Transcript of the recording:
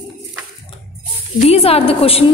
These are the question.